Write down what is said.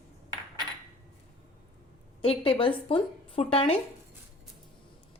1 tablespoon Phutane.